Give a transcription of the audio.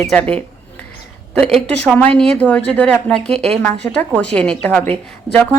যাবে। তো একটু সময় নিয়ে ধৈর্য ধরে আপনাকে এই মাংসটা কষিয়ে নিতে হবে। যখন